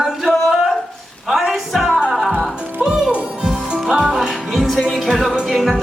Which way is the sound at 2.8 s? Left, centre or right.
Right.